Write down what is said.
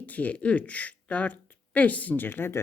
2, 3, 4, 5 zincirle dönüyorum.